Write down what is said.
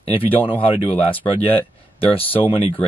And if you don't know how to do a lat spread yet, there are so many great